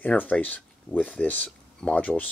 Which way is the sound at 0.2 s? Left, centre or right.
Left.